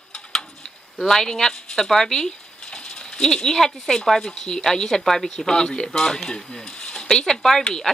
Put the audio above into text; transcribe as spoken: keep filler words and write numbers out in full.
Lighting up the Barbie. You, you had to say barbecue. Uh, you said barbecue. But Barbie, you said, barbecue, yeah. But you said Barbie.